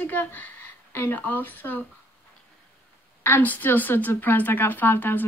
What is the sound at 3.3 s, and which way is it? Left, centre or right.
A woman's voice, left.